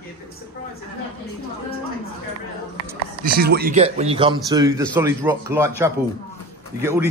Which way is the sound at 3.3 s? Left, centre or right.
Right.